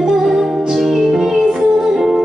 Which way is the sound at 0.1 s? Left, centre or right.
Centre.